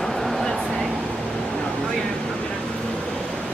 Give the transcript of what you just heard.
Let's say. Oh yeah, I'm gonna.